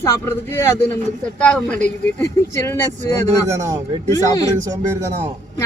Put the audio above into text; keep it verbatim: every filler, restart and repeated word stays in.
சாப்பிட்றதுக்கு அது நம்மளுக்கு செட் ஆக மாட்டேங்குது. சில்னஸ் அதெல்லாம். சோம்பேறித்தனம், வெட்டி சாப்பிடுறதுக்கு சோம்பேறித்தனம்.